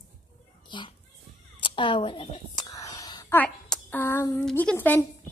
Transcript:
Yeah. Whatever. Alright. You can spin.